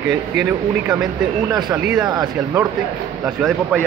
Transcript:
Que tiene únicamente una salida hacia el norte, la ciudad de Popayán.